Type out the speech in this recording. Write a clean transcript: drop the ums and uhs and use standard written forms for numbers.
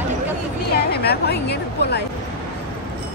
นี่ไงเห็นไหมเพราะอย่างเงี้ยถึงปวดไหล่